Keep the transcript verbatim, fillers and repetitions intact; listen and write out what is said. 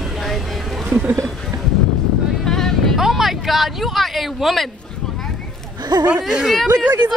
Oh my God, you are a woman. Look like he's.